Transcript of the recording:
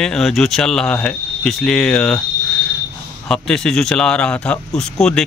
जो चल रहा है, पिछले हफ्ते से जो चला आ रहा था, उसको देख।